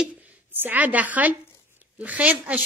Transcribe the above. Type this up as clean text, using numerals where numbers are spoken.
Tesɛa daxel lxiḍ.